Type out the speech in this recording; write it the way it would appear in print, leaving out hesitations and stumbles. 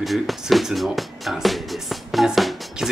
るスーツの男性です。皆さん気づ